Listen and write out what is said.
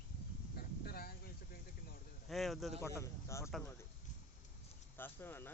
Correct రాయనికి వచ్చే కింద పడుతుంది. ఏ వద్దు వద్దు, కొట్టదు కొట్టదు. తాస్పేమన్నా.